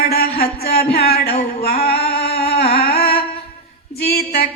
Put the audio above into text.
ಹಚ್ಚ ಬ್ಯಾಡವ್ವ ಜೀತ.